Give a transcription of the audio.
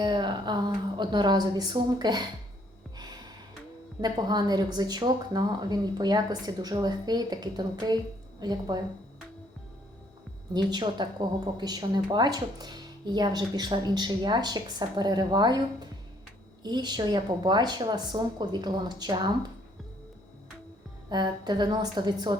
Одноразові сумки. Непоганий рюкзачок, але він і по якості дуже легкий, такий тонкий, якби нічого такого поки що не бачу. І я вже пішла в інший ящик, все перериваю. І що я побачила? Сумку від Longchamp. 90%